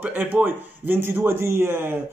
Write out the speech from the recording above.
E poi 22 di.